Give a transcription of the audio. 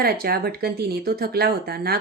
भटकंतीने तो थकला होता. ना.